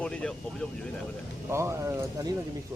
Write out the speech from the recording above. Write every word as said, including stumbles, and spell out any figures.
พวกนี้จะอพยพอยู่ที่ไหนวะเนี่ย อ๋อเอ่อตอนนี้เราจะมี